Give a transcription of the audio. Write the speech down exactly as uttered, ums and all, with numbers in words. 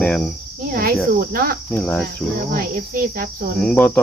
แม่น มีหลายสูตรเนาะ มีหลายสูตร เพื่อไว้ FC สับสน บ่ต้อง